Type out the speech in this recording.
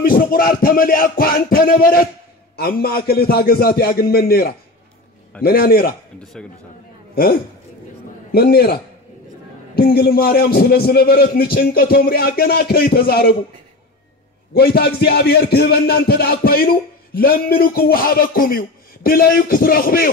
ምሽቁራር ተመሊኣ እኳ እንተነበረት፣ ኣብ ማእከል እታ ገዛ እቲኣ ግን መን ነይራ? መን እያ ነይራ? ቅድስተ ቅዱሳን። መን ነይራ? ድንግል ማርያም ስለ ዝነበረት ንጭንቀቶም ሪኣ ገና ከይተዛረቡ፣ ጎይታ እግዚኣብሔር ክህበና እንተ ደኣ ኮይኑ፣ ለምኑ ክወሃበኩም እዩ፣ ድለዩ ክትረኽቡ።